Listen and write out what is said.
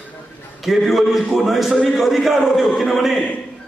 KP ओलीको नैसर्गिक अधिकार हो त्यो, किनभने।